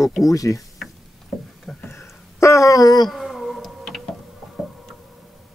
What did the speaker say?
Kuusi.